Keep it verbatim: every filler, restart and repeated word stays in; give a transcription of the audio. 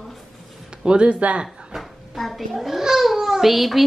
What is that? A baby. Baby.